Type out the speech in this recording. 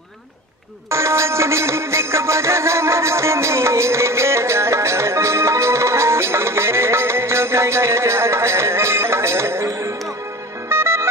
एक बार हमर से मिल गे। जोगाई के।